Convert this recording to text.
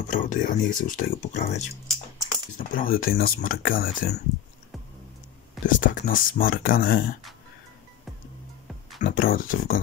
Naprawdę, ja nie chcę już tego poprawiać. Jest naprawdę tutaj nasmarkane tym. To jest tak nasmarkane. Naprawdę to wygląda.